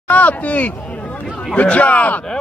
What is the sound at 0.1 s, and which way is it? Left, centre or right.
Speech, left.